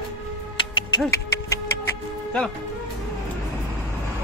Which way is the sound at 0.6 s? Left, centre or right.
Left.